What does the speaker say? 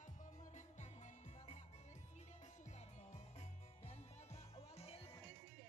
Pemerintahan Bapak Presiden Soekarno dan Bapak Wakil Presiden.